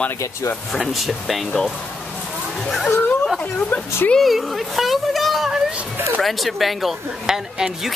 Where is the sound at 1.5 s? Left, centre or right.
Centre.